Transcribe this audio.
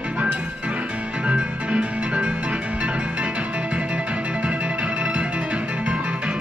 (no speech)